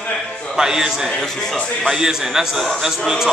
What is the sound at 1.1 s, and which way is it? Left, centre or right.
Speech, centre.